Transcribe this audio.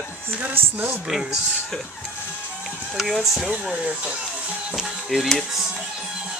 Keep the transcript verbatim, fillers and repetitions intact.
He's got a snow boot. Like he went snowboarding or something. Idiots.